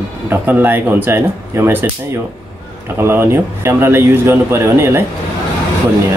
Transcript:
ढक्कन लागेको हुन्छ हैन, योमा यसरी चाहिँ यो ढक्कन लगाउने हो। क्यामेरालाई युज गर्नु पर्यो भने यसलाई खोल्ने हो।